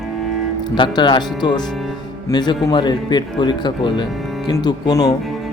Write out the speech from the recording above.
doctor Ashutosh মেজকুমারের পেট পরীক্ষা করলেন, কিন্তু কোনো